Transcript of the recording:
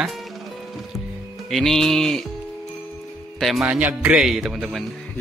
Ini temanya grey teman-teman.